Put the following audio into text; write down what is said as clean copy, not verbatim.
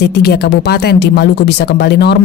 Di tiga kabupaten di Maluku bisa kembali normal.